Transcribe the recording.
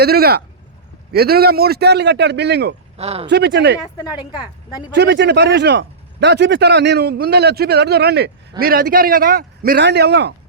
ఎదురుగా 3 స్టేర్లు కట్టాడు బిల్డింగ్. చూపించండి, చూపించండి పర్మిషన్. దా చూపిస్తారా? నేను ముందే చూపి అడుగుతా రండి. మీరు అధికారి కదా, మీరు రండి వెళ్దాం.